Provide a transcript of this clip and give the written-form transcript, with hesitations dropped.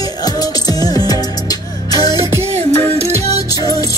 기억들 하얗게 물들어줘.